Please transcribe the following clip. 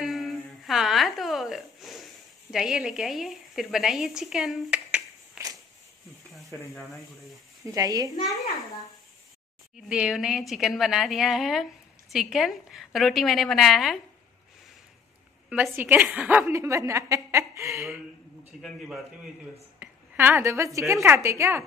हाँ तो जाइए लेके आइए, फिर बनाइए चिकन। क्या करें, जाना ही पड़ेगा। जाइए। मैं भी जाऊंगा। देव ने चिकन बना दिया है, चिकन रोटी मैंने बनाया है, बस चिकन आपने बनाया है। चिकन की बात ही हुई थी बस। हाँ तो बस चिकन खाते क्या?